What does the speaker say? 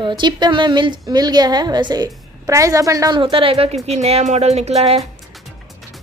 Cheap पे हमें मिल गया है। वैसे price up and down होता रहेगा क्योंकि नया मॉडल निकला है।